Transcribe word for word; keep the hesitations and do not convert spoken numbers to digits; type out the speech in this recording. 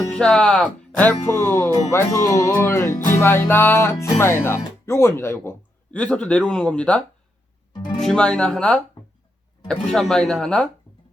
F sharp, F 마이너 둘, E 마이너, G 마이너. 요거입니다. 요거. 위에서부터 내려오는 겁니다. G 마이너 하나, F sharp 마이너 하나,